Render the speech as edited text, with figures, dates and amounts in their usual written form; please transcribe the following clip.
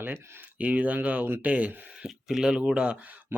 ఈ విధంగా ఉంటే పిల్లలు కూడా.